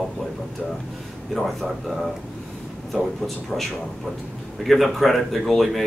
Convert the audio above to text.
Play. But you know, I thought we put some pressure on them. But I give them credit. Their goalie made.